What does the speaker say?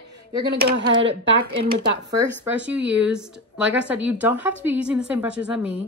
You're gonna go ahead back in with that first brush you used. Like I said, you don't have to be using the same brushes as me.